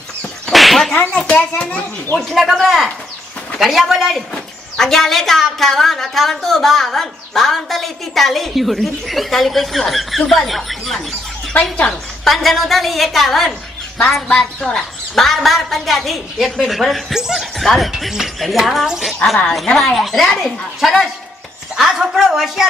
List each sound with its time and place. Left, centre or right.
0.5 s whip: centre
1.3 s a child's voice: left
2.3 s speech: centre
4.3 s speech: centre
11.6 s a woman's voice: centre
12.3 s a woman's voice: centre
17.6 s speech: centre
19.5 s speech: centre